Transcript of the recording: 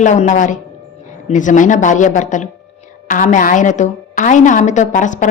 ఉన్నవారే నిజమైన భార్యాభర్తలు. ఆమె ఆయనతో, ఆయన ఆమెతో పరస్పరం.